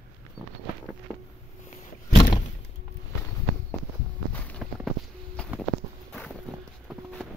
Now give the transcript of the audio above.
(no speech)